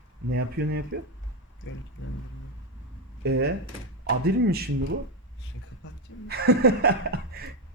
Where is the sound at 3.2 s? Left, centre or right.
Right.